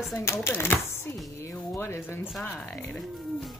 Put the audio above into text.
This thing open and see what is inside.